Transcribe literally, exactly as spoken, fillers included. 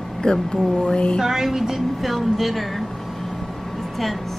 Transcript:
Good boy. Sorry we didn't film dinner. It's tense.